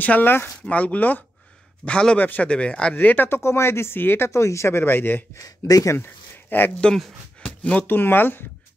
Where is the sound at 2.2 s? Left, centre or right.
Left.